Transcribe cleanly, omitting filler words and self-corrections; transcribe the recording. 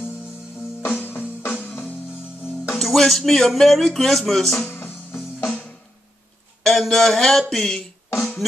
To wish me a Merry Christmas and a Happy